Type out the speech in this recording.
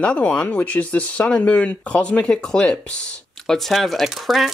Another one, which is the Sun and Moon Cosmic Eclipse. Let's have a crack.